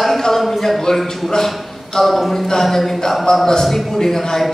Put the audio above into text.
Kalau minyak goreng curah, kalau pemerintahnya minta 14.000 dengan HET.